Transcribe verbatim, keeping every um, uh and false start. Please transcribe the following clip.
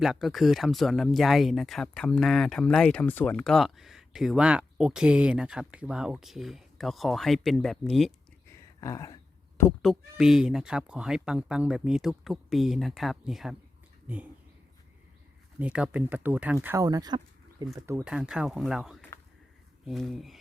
หลักก็คือทำสวนลำไยนะครับทำนาทำไร่ทำสวนก็ถือว่าโอเคนะครับ ถือว่าโอเค ก็ขอให้เป็นแบบนี้ ทุกๆปีนะครับ ขอให้ปังๆแบบนี้ทุกๆปีนะครับนี่ครับนี่ นี่ก็เป็นประตูทางเข้านะครับ เป็นประตูทางเข้าของเรา นี่